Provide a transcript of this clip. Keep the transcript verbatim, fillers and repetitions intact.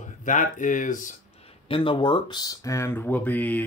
That is in the works and will be